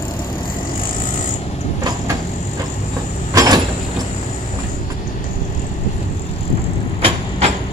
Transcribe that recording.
(no speech)